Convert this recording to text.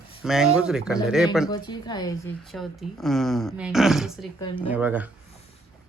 Mango shrikhand रे पण. मँगोची खायची इच्छा होती. मँगोचं श्रीखंड. हे बघा.